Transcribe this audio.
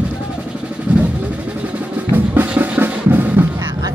Yeah.